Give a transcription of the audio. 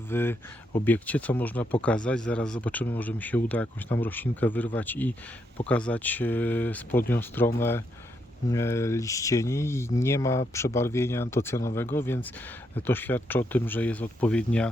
W obiekcie, co można pokazać. Zaraz zobaczymy, może mi się uda jakąś tam roślinkę wyrwać i pokazać spodnią stronę liścieni. Nie ma przebarwienia antocjanowego, więc to świadczy o tym, że jest odpowiednia.